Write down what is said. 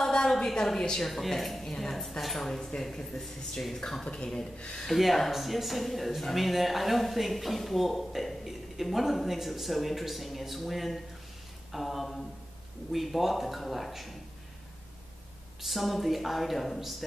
That'll be a cheerful thing. You know, that's always good because this history is complicated. Yes, yes, it is. I mean, I don't think people. One of the things that was so interesting is when we bought the collection, some of the items